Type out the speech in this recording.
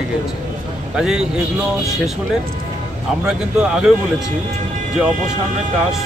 গিয়েছে। কাজেই এগুলো শেষ হলে আমরা কিন্তু আগেও বলেছি যে অপসারণের কাজ।